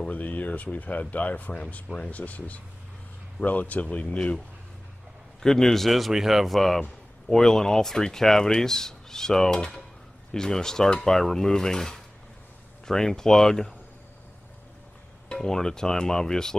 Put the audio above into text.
Over the years we've had diaphragm springs. This is relatively new. Good news is we have oil in all three cavities, so he's going to start by removing drain plug, one at a time obviously.